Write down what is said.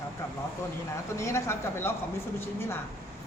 ครับกับล้อตัวนี้นะ ตัวนี้นะครับจะเป็นล้อของ Mitsubishi Mirage.